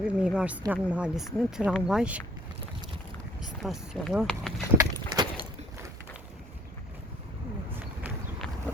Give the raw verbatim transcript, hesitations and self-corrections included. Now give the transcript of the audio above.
Mimar Sinan Mahallesi'nin tramvay istasyonu. Evet.